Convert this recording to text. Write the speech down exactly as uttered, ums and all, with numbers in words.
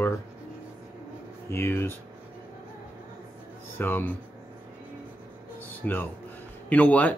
Use some snow. You know what?